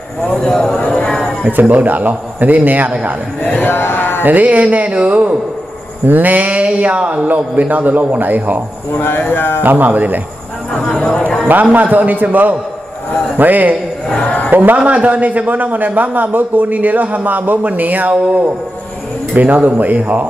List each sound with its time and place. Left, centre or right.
0.2 s speech: centre
0.8 s a sound: left
1.6 s a man's voice: right
3.4 s speech: left
4.2 s a man's voice: right
8.9 s a man's voice: left
9.6 s a man's voice: right
10.8 s speech: centre
11.6 s a man's voice: right
14.2 s a man's voice: left
14.5 s a man's voice: right